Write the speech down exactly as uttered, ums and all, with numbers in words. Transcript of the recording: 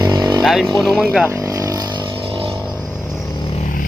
Daming punong mangga.